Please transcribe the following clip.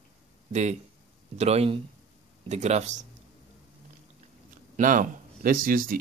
the drawing the graphs. Now let's use the